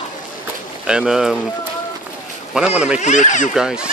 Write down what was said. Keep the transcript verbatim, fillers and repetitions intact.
And um, what I want to make clear to you guys.